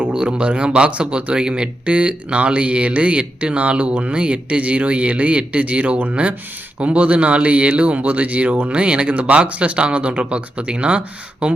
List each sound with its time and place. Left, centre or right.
0.1 s speech: centre